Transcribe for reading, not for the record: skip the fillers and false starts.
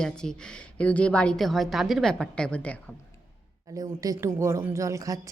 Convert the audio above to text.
আছি, কিন্তু যে বাড়িতে হয় তাদের ব্যাপারটা একবার দেখাবো। তাহলে উঠে একটু গরম জল খাচ্ছি।